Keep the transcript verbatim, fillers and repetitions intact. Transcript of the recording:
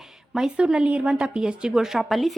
ಮೈಸೂರಿನಲ್ಲಿ ಇರುವಂಥ P S G gold ಶಾಪಲ್ಲಿ.